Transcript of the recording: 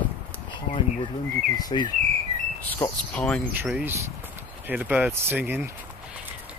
Pine woodland, you can see Scots pine trees, hear the birds singing.